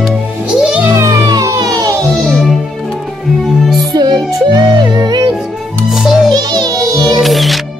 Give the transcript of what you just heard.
Yay! Say cheese! Cheese!